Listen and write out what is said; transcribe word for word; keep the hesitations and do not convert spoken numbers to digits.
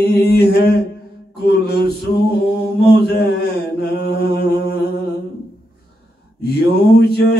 है कुलसूम ज़ैनब। यूं।